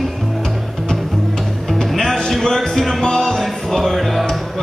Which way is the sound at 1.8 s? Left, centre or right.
Centre.